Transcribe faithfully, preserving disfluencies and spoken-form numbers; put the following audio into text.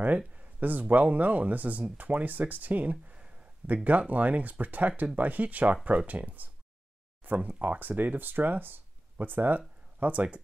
Right? This is well known. This is in twenty sixteen. The gut lining is protected by heat shock proteins from oxidative stress. What's that? Well, it's like